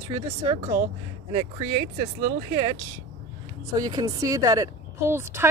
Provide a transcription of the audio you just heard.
Through the circle, and it creates this little hitch, so you can see that it pulls tight.